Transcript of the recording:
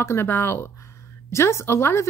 Talking about just a lot of